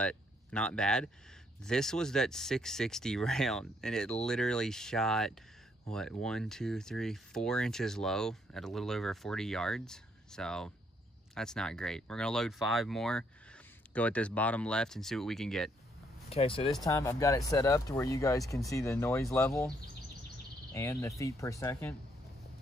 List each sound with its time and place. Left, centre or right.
0.0 s speech: centre
16.3 s speech: left
20.7 s speech: centre